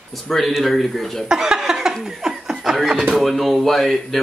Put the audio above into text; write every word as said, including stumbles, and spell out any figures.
Miss Birdie did a really great job. I really don't know why they